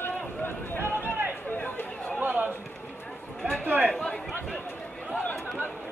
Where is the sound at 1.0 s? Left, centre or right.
Right.